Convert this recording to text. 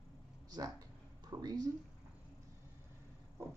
Zach Parise.